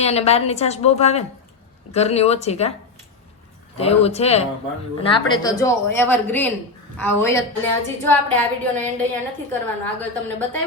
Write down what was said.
અને બહારની છાશ બહુ ભાવે ને, ઘરની ઓછી કા? તો એવું છે. અને આપણે તો જો એવરગ્રીન આ હોય જ. અને હજી જો આપણે આ વિડીયોનો એન્ડ અહીંયા નથી કરવાનો, આગળ તમને બતાવ્યું.